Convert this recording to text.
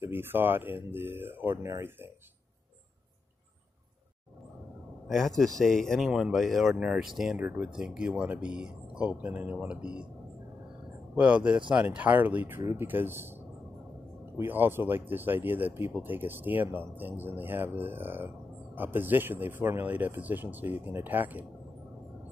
To be thought in the ordinary things. I have to say, anyone by ordinary standard would think you want to be open and you want to be... Well, that's not entirely true, because we also like this idea that people take a stand on things and they have a position, they formulate a position so you can attack it.